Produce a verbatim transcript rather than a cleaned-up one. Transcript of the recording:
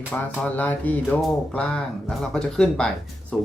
ฟาซอลลาทีโดกลาง แล้วเราก็จะขึ้นไปสูง